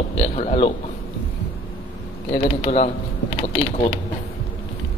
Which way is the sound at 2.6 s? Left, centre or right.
Left.